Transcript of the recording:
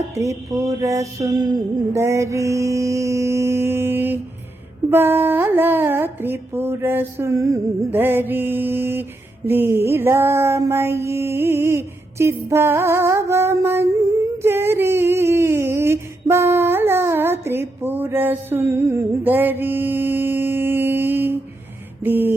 Tripura Sundari, Bala Tripura Sundari, లీలామయీ చిద్భావమంజరి, Bala Tripura Sundari.